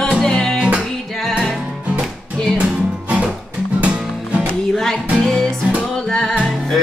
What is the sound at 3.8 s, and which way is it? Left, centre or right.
Music, right.